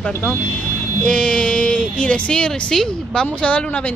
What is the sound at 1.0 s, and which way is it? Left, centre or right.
A woman's voice, centre.